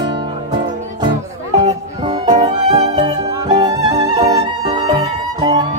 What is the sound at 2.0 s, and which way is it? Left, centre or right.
Music, right.